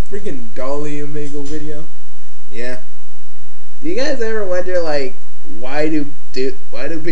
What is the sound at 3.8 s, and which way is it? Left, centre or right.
Speech, centre.